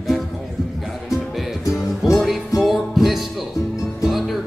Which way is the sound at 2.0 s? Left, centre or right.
Centre.